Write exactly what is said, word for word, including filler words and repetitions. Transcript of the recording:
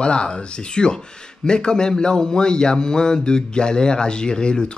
Voilà, c'est sûr. Mais quand même, là au moins, il y a moins de galères à gérer le truc.